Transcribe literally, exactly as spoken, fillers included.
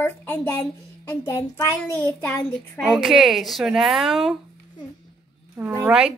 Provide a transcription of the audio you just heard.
And then and then finally I found the treasure. Okay, so now write.